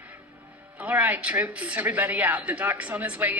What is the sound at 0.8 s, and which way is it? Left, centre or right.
Speech, right.